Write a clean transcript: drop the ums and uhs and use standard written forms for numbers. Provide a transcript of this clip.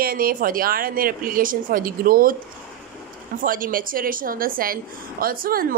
DNA, for the RNA replication, for the growth, for the maturation of the cell. Also, one